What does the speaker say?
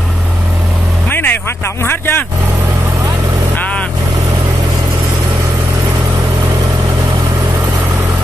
Máy này hoạt động hết chứ. À.